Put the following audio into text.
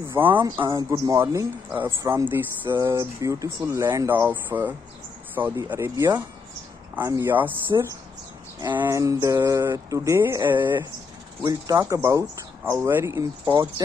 Warm good morning from this beautiful land of Saudi Arabia. I'm Yasir, and today we'll talk about a very important